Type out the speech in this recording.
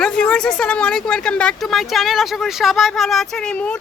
Hello viewers, আসসালামু আলাইকুম, welcome back to my channel. আশা করি সবাই ভালো আছেন। এই মুহূর্তে।